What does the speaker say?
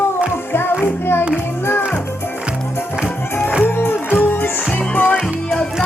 Україна, у душі моїй одна.